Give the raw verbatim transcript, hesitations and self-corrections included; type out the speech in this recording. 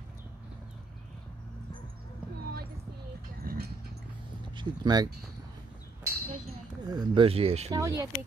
És itt meg Bözsi és Te hogy érték?